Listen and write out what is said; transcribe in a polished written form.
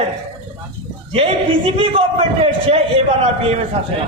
যেই BJP government এসছে, এবার আর বিএমএস আসে না।